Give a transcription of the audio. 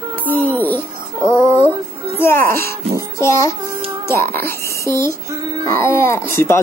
1、5、6、7、8、 18。